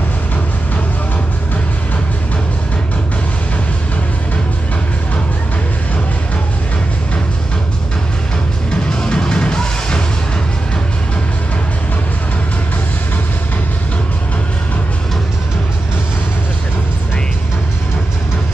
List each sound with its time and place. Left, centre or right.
8.7 s music: left